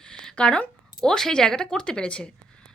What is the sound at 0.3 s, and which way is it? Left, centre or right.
Speech, left.